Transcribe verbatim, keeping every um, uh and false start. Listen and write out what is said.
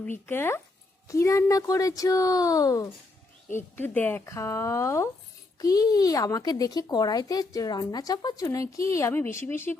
বিকা, কি রান্না করেছো একটু দেখাও। কি আমাকে দেখে কড়াইতে রান্না চাপাচ্ছ নাকি? আমি বেশি বেশি।